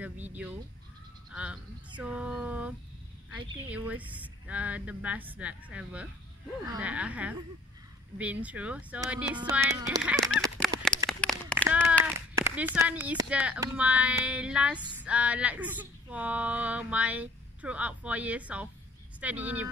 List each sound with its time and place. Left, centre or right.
0.0 s speech: centre
10.2 s honk: centre
11.1 s speech: centre